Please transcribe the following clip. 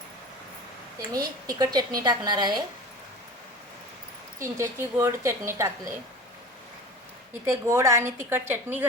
ते मी तिखट चटणी टाकणार आहे. चिंचेची गोड चटणी टाकले. इथे गोड आणि तिखट चटणी.